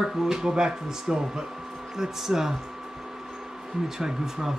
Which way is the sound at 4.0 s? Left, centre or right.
Centre.